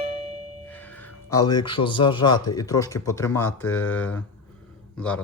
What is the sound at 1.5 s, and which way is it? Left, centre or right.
Speech, centre.